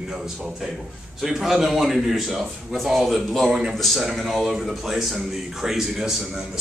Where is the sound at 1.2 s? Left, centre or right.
Centre.